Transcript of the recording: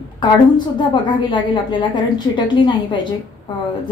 काढून सुद्धा बघावी लागेल आपल्याला, कारण चिटकली नाही पाहिजे.